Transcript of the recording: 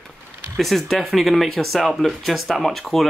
This is definitely going to make your setup look just that much cooler.